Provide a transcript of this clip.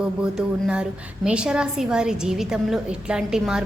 ఉన్నారు. మేషరాశి వారి జీవితంలో ఎట్లాంటి మార్పు?